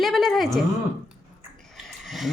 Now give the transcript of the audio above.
লেভেলের হয়েছে।